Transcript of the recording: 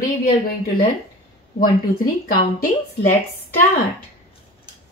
Today we are going to learn 1, 2, 3 countings. Let's start.